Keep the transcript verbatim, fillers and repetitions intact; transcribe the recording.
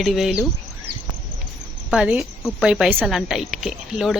ఏడు వేలు పది ముప్పై పైసలు అంట ఇటుకే లోడ్.